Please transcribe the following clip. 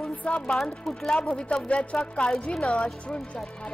बांध फुटला, भवितव्याच्या काळजीनं अश्रूंच्या धारा.